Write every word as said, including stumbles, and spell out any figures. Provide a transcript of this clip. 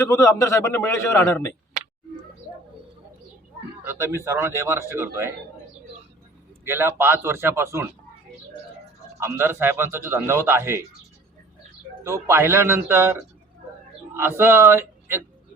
मधून आमदार साहेबांना मिळाल्याशिवाय राहणार नाही. प्रथम मी सर्वांना जय महाराष्ट्र करतोय. गेल्या पाच वर्षापासून आमदार साहेबांचा जो धंदा होत आहे, तो पाहिल्यानंतर असं एक.